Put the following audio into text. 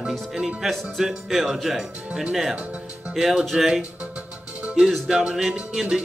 And he passes it to LJ. And now, LJ is dominant in the